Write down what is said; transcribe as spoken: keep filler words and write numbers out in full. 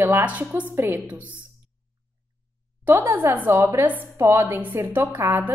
Elásticos pretos. Todas as obras podem ser tocadas.